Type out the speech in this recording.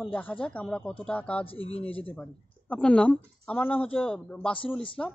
দেখা যাক আমরা কতটা কাজ এগিয়ে নিয়ে যেতে পারি। আপনার নাম? আমার নাম হচ্ছে বাসিরুল ইসলাম।